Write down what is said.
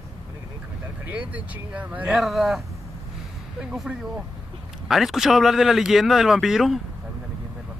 Tiene que calentar caliente, chinga madre. ¡Mierda! Tengo frío. ¿Han escuchado hablar de la leyenda del vampiro? Hay una leyenda del vampiro.